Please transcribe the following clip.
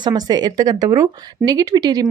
ಸಮಸ್ಯೆ ಇರ್ತಕ್ಕಂಥವರು ನೆಗೆಟಿವಿಟಿ.